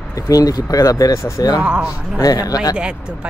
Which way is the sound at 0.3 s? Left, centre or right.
Left.